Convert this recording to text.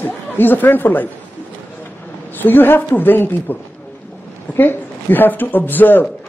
He's a friend for life. So you have to win people. Okay? You have to observe.